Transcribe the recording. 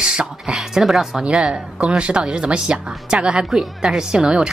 少。哎，真的不知道索尼的工程师到底是怎么想啊！价格还贵，但是性能又差。